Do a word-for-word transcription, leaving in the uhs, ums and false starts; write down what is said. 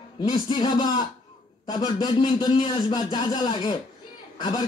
মিষ্টি খাবা, তারপর ব্যাডমিন্টন নিয়ে আসবা, যা যা লাগে। আবার।